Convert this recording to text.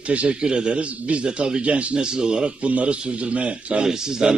Teşekkür ederiz. Biz de tabii genç nesil olarak bunları sürdürmeye, yani sizden